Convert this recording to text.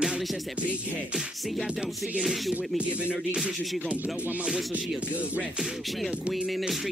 Knowledge, that's that big head. See, I don't see an issue with me giving her these tissues. She gon' blow on my whistle, she a good ref. She a queen in the street.